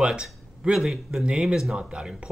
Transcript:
But really, the name is not that important.